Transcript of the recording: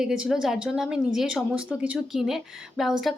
লেগেছিলো, যার জন্য আমি নিজেই সমস্ত কিছু কিনে ব্লাউজটা।